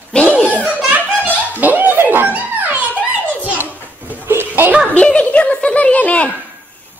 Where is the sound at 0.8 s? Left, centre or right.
Right.